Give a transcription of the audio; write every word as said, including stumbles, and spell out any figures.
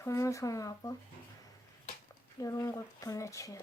조무성하고 이런 걸 보내주요.